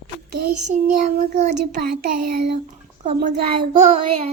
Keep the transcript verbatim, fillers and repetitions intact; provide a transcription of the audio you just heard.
Guys, ഇനി നമുക്ക് ഒരു പാട്ടായാലോ? നമുക്ക് പോയാലോ?